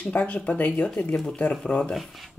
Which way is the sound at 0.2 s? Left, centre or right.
Left.